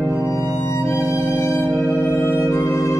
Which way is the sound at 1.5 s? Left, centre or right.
Left.